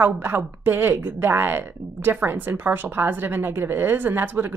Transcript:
how big that difference in partial positive and negative is, and that's what